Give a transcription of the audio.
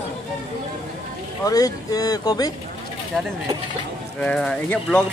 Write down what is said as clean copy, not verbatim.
और ये कोबी 40 भैया। ᱤᱧᱟᱹᱜ ᱵᱞᱚᱜ।